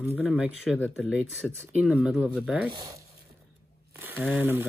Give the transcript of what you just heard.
I'm going to make sure that the lead sits in the middle of the bag, and I'm